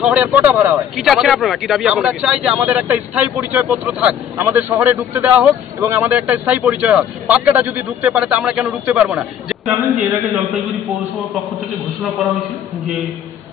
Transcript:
শহরের কটা ভাড়া হয়? কি চাচ্ছেন আপনারা? কি দাবি? আমরা চাই যে আমাদের একটা স্থায়ী পরিচয়পত্র থাক, আমাদের শহরে ঢুকতে দেওয়া হোক এবং আমাদের একটা স্থায়ী পরিচয় হোক। পাতকাটা যদি ঢুকতে পারে তা আমরা কেন ঢুকতে পারবো না? জানেন যে এর আগে জলপাইগুড়ি পৌরসভার পক্ষ থেকে ঘোষণা করা হয়েছিল যে